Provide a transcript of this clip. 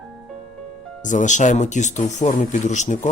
Залишаємо тісто у формі під рушником.